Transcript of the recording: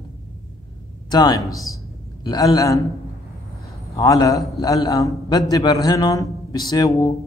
Times ال LN على ال LM، بدي برهنهم بيساووا.